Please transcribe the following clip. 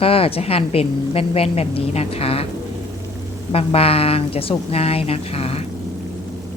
ก็จะหั่นเป็นแว่นๆแบบนี้นะคะ บางๆจะสุกง่ายนะคะ